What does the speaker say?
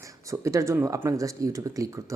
So এটার জন্য আপনাকে জাস্ট ইউটিউবে ক্লিক করতে।